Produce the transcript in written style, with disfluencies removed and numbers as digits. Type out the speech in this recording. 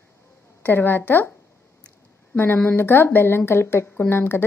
తర్వాత మనం ముందుగా బెల్లం కలిపి పెట్టుకున్నాం కదా.